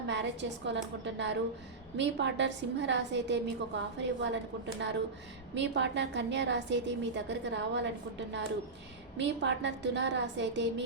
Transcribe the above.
Marriage చేసుకోవాలనుకుంటున్నారు. మీ partner సింహరాశి అయితే మీకు ఒక ఆఫర్ ఇవ్వాలనుకుంటున్నారు. మీ పార్ట్నర్ కన్యా రాశి అయితే మీ దగ్గరకు రావాలనుకుంటున్నారు. మీ పార్ట్నర్ తులారాశి అయితే మీ